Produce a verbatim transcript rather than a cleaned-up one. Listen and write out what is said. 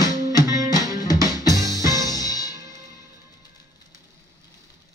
(no speech)